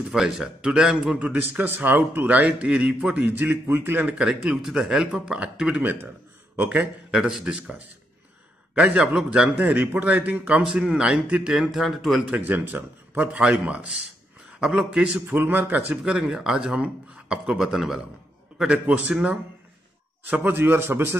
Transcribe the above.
Sir. Today I am going to discuss how to write a report easily, quickly and correctly with the help of activity method. Okay, let us discuss. Guys, आप लोग जानते हैं report writing comes in 9th, 10th and 12th examination for 5 marks. आप लोग कैसे full mark achieve करेंगे आज हम आपको बताने वाला हूँ। Look at a question now. Suppose you are sufficient.